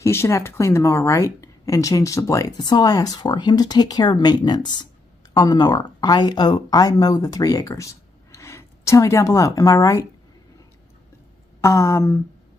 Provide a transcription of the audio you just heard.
He should have to clean the mower, right? And change the blades. That's all I ask for. Him to take care of maintenance on the mower. I mow the 3 acres. Tell me down below. Am I right?